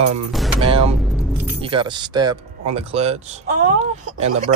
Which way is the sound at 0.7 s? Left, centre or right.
Centre.